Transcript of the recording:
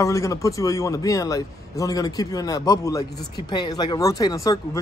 Not really gonna put you where you want to be in life. It's only gonna keep you in that bubble. Like, you just keep paying. It's like a rotating circle.